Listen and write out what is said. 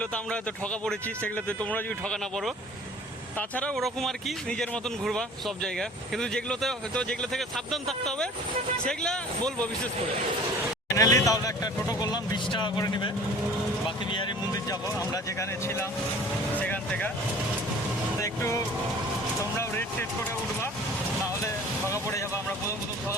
তো আমরা হয়তো ঠকা পড়েছি, সেগুলোতে তোমরা যদি ঠকা না পড়ো। তাছাড়া ওরকম আর কি নিজের মতন ঘুরবা সব জায়গায়, কিন্তু যেগুলোতে হয়তো যেগুলো থেকে সাবধান থাকতে হবে সেগুলা বলবো বিশেষ করে। ফাইনালি তাহলে একটা টোটো করলাম, 20 টাকা করে নেবে। বাঁকে বিহারী মন্দির যাবো, আমরা যেখানে ছিলাম সেখান থেকে। তো একটু তোমরাও রেট টেট করে উঠবা, তাহলে ঠকা পড়ে যাবো। আমরা প্রথম প্রথম ঠকা।